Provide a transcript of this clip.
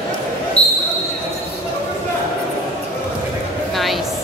Nice.